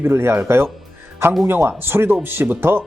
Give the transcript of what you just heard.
리뷰를 해야 할까요? 한국 영화 소리도 없이부터.